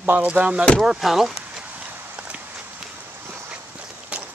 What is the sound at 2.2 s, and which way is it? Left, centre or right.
Horse, right.